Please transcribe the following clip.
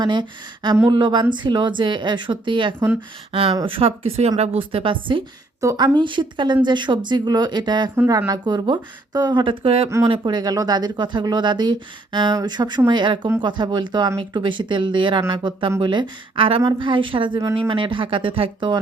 মানে মূল্যবান ছিল যে সত্যি এখন সব কিছুই আমরা বুঝতে পারছি। তো আমি শীতকালীন যে সবজিগুলো এটা এখন রান্না করব। তো হঠাৎ করে মনে পড়ে গেল দাদির কথাগুলো। দাদি সবসময় এরকম কথা বলতো, আমি একটু বেশি তেল দিয়ে রান্না করতাম বলে। আর আমার ভাই সারা জীবনই মানে ঢাকাতে থাকতো।